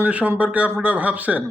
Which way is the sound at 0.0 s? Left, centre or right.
Right.